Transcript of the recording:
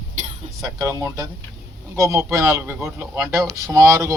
సక్రమంగా ఉంటుంది. ఇంకో 30-40 కోట్లు అంటే సుమారుగా.